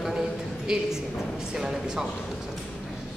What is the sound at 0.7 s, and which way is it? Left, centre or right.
A man's voice, centre.